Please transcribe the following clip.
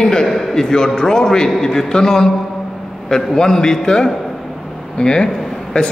That if your draw rate, if you turn on at 1 liter, okay, as